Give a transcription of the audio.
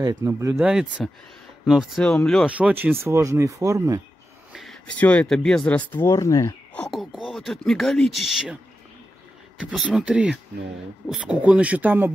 Наблюдается. Но в целом, Леш, очень сложные формы. Все это безрастворное. Ого-го, вот это мегалитище. Ты посмотри. Ну. Сколько он еще там.